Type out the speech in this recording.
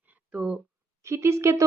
তো ক্ষিতীশকে তো